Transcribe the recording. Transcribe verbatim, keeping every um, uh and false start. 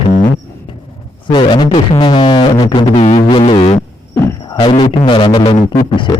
So annotation అనేటువంటిది usually highlighting or underlining key pieces.